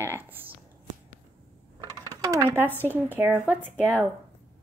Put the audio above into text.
Minutes. Alright, that's taken care of. Let's go.